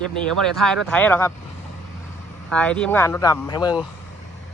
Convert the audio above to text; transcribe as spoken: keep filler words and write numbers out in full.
ลิปนี้ก็บ่ได้ถ่ายรถไถหรอกครับ ถ่ายทีมงานรถดำให้มึง